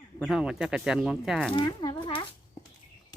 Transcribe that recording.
เปิ้นฮ้องว่าจักจั่นงวงจ๊าง งามนะป้อคะ